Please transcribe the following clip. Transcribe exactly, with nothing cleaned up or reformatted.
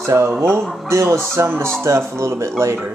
So we'll deal with some of the stuff a little bit later.